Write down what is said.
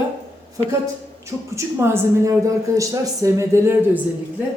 Fakat çok küçük malzemelerde arkadaşlar, SMD'lerde özellikle.